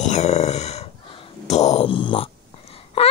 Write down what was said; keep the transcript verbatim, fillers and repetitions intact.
Tama.